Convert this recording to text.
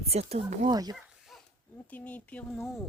Тобою. Ти мій півну.